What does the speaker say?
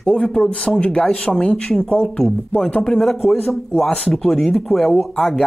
Houve produção de gás somente em qual tubo? Bom, então primeira coisa, o ácido clorídrico é o